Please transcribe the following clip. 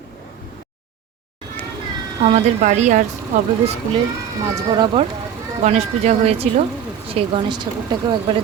আমাদের বাড়ি আর অভ্রদের স্কুলের মাঝ বরাবর গণেশ পূজা হয়েছিল, সেই গণেশ ঠাকুরটাকেও একবারে।